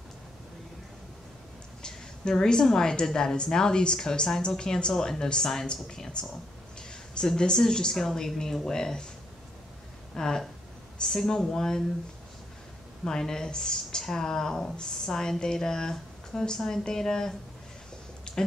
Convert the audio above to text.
The reason why I did that is now these cosines will cancel and those sines will cancel. So this is just going to leave me with sigma 1 minus tau sine theta cosine theta. And